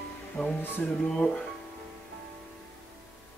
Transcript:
Arrondissez le dos.